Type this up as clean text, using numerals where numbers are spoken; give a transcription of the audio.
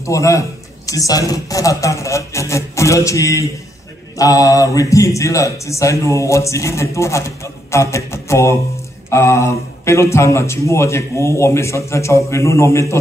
Tuaj na, txiv Xaiv Nus tuaj has taag lawm ces kuv yuav tsis repeat ntxiv lawm. Txiv Xaiv Nus ua txiv ib leeg tub has cov lus tag pem rua peb lub time no tsis muaj ces kuv ua mej suav dlawg tsaug kws nub nua mej tuaj.